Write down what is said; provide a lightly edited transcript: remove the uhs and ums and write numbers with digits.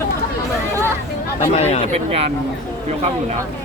ทำไมอ่ะ จะเป็นงาน welcome อยู่แล้ว